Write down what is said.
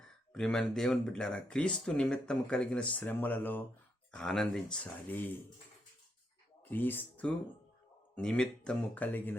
ప్రియమైన దేవుని బిడ్డలారా, క్రీస్తు నిమిత్తము కలిగిన శ్రమలలో ఆనందించాలి. క్రీస్తు నిమిత్తము కలిగిన.